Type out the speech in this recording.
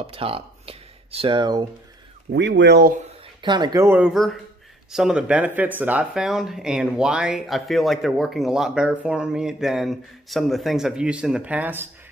Up top. So we will kind of go over some of the benefits that I've found and why I feel like they're working a lot better for me than some of the things I've used in the past.